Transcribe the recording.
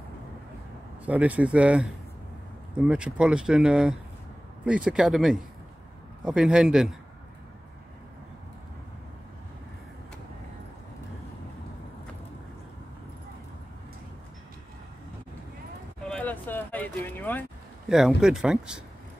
So this is the Metropolitan Police Academy up in Hendon. Hello sir, how you doing? You alright? Yeah, I'm good, thanks.